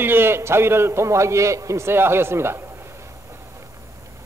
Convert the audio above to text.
자위를 도모하기에 힘써야 하겠습니다.